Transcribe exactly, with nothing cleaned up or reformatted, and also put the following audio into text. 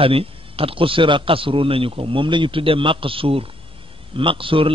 Ni xat xusira xasru nañu ko, moom la ñu tuddee maqsuur maqsuur.